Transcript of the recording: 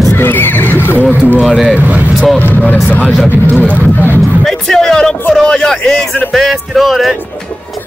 Stuff, going through all that, like talk and all that stuff. How did y'all get through it? They tell y'all don't put all y'all eggs in the basket, all that.